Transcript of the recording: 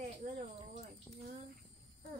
Ướt rồi nhá.